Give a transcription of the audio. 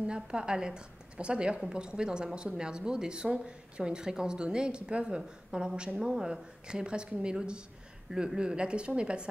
N'a pas à l'être. C'est pour ça d'ailleurs qu'on peut retrouver dans un morceau de Merzbow des sons qui ont une fréquence donnée et qui peuvent, dans leur enchaînement, créer presque une mélodie. La question n'est pas de